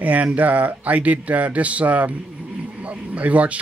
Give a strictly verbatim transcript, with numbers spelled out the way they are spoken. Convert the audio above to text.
And uh, I did uh, this, um, I watched.